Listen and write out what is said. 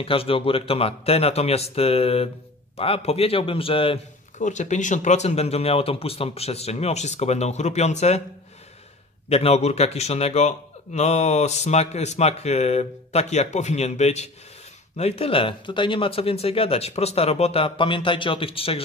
Każdy ogórek to ma. Te natomiast, powiedziałbym, że kurczę, 50% będą miało tą pustą przestrzeń. Mimo wszystko będą chrupiące, jak na ogórka kiszonego. No smak taki, jak powinien być. No i tyle. Tutaj nie ma co więcej gadać. Prosta robota. Pamiętajcie o tych trzech